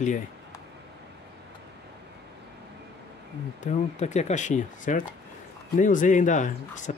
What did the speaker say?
Aí. Então tá aqui a caixinha, certo? Nem usei ainda essa.